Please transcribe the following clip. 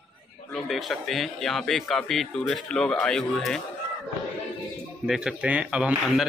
आप लोग देख सकते हैं यहाँ पे काफ़ी टूरिस्ट लोग आए हुए हैं, देख सकते हैं। अब हम अंदर।